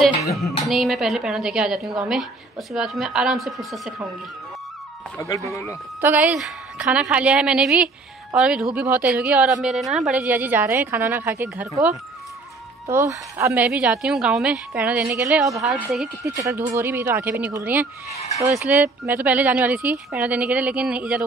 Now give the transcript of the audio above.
नहीं, मैं पहले पैना दे के आ जाती हूँ गाँव में, उसके बाद फिर मैं आराम से फुर्सत से खाऊंगी। अगल बगल। तो गाइस खाना खा लिया है मैंने भी, और अभी धूप भी बहुत तेज़ होगी। और अब मेरे ना बड़े जिया जी जा रहे हैं खाना वाना खा के घर को, तो अब मैं भी जाती हूँ गाँव में पैना देने के लिए। और बाहर देखिए कितनी चटक धूप हो रही है, मेरी तो आंखें भी नहीं खुल रही हैं, तो इसलिए मैं तो पहले जाने वाली थी पैना देने के लिए, लेकिन इधर।